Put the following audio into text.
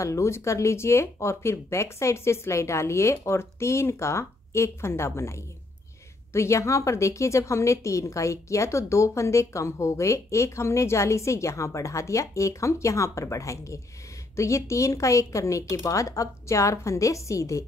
Loose कर लीजिए और फिर बैक साइड से सिलाई डालिए और 3 का एक फंदा बनाइए। तो यहाँ पर देखिए जब हमने 3 का एक किया तो 2 फंदे कम हो गए, एक हमने जाली से यहाँ बढ़ा दिया, एक हम यहाँ पर बढ़ाएंगे। तो ये 3 का एक करने के बाद अब 4 फंदे सीधे।